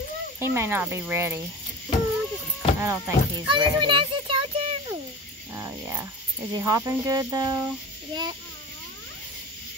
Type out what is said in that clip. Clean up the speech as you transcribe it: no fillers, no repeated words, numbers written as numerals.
He may not be ready. I don't think he's ready. Oh, this one has a tail too. Oh, yeah. Is he hopping good, though? Yeah.